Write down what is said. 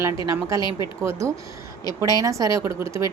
అలాంటి నమ్మకాలు ఏం పెట్టుకోవద్దు. ఎప్పుడైనా సరే ఒకటి గుర్తుపెట్టు.